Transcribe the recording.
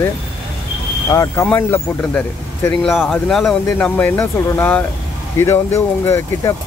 கமெண்டில் போட்டிருந்தார், சரிங்களா? அதனால வந்து நம்ம என்ன சொல்கிறோன்னா, இதை வந்து உங்கள் கிட்ட.